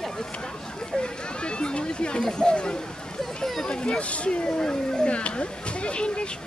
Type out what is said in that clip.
Das ist schön. Ja.